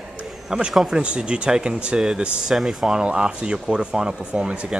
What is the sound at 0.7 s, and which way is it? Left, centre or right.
A woman's voice, centre.